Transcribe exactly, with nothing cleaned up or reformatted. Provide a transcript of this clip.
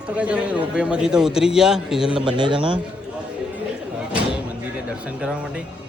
તો કઈ તમે રોપવેમાંથી તો ઉતરી ગયા કિશન બંને જણા. જઈએ મંદિરે દર્શન કરવા માટે.